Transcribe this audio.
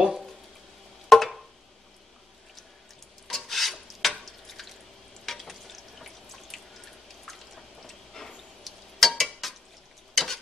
(no speech)